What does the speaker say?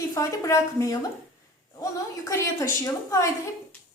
İfade bırakmayalım. Onu yukarıya taşıyalım. Payda hep.